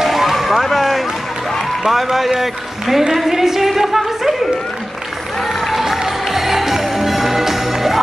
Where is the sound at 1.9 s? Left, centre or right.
Centre.